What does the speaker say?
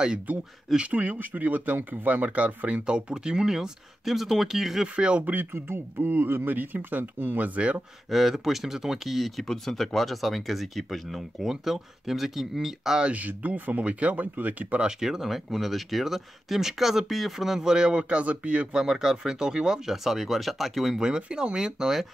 Do Estoril, Estoril então que vai marcar frente ao Portimonense. Temos então aqui Rafael Brito do Marítimo, portanto 1-0. Depois temos então aqui a equipa do Santa Clara, já sabem que as equipas não contam. Temos aqui Miage do Famalicão, bem, tudo aqui para a esquerda, não é? Coluna da esquerda. Temos Casa Pia, Fernando Varela, Casa Pia que vai marcar frente ao Rio Ave, já sabem agora, já está aqui o emblema, finalmente, não é?